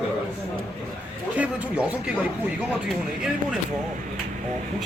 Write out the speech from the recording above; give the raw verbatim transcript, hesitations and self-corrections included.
케이블은 총 여섯 개가 있고 이거 같은 경우는 일본에서 어, 공식.